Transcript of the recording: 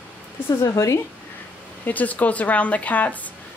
This is a hoodie. It just goes around the cats.